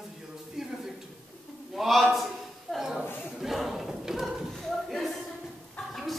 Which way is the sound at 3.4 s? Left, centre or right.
Centre.